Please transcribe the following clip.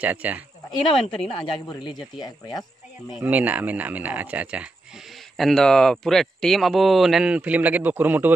Acha, acha. Ina mente nina anja ge bu release tiya prayas mena, mena, mena. Acha, acha. Endo pura team abu nen film lagid bu kurumutu.